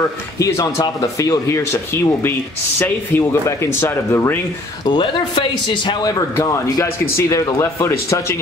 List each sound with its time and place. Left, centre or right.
0.4 s speech: left
2.8 s speech: left
4.8 s speech: left
6.4 s speech: left